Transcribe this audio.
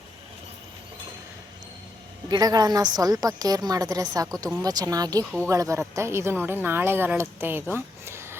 ಗಿಡಗಳನ್ನು ಸ್ವಲ್ಪ ಕೇರ್ ಮಾಡಿದ್ರೆ ಸಾಕು, ತುಂಬ ಚೆನ್ನಾಗಿ ಹೂಗಳು ಬರುತ್ತೆ. ಇದು ನೋಡಿ, ನಾಳೆಗೆ ಅರಳುತ್ತೆ ಇದು.